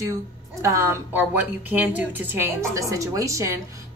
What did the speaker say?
Do or what you can do to change the situation.